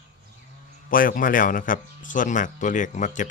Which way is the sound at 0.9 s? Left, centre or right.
Left.